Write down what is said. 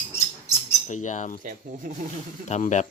พยายาม แสบหู ทำแบบ